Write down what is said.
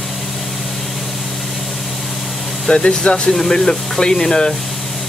So this is us in the middle of cleaning a